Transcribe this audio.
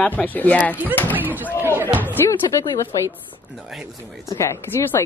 Match my shoes. Yes. Even the way you just pick it up. Do you typically lift weights? No, I hate lifting weights. Okay, because you're just like.